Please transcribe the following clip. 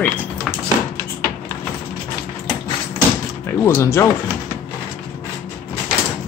They wasn't joking.